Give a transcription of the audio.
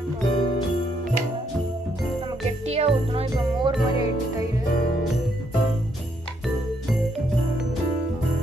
நம்ம கெட்டியாக ஊற்றணும். இப்போ மோர் மாதிரி ஆகிடுச்சு தயிர்.